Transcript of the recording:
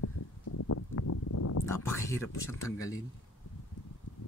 Napakahirap po siyang tanggalin.